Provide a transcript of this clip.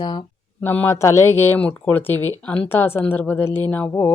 ನಮ್ಮ ತಲೆಗೆ ಮುಟ್ಕೊಳ್ತೀವಿ. ಅಂಥ ಸಂದರ್ಭದಲ್ಲಿ ನಾವು.